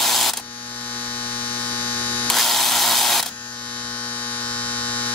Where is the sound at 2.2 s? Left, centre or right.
Centre.